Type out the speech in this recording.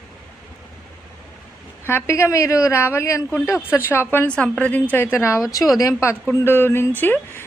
హ్యాపీగా మీరు రావాలి అనుకుంటే ఒకసారి షాప్ వాళ్ళని సంప్రదించి అయితే రావచ్చు. ఉదయం 11 నుంచి.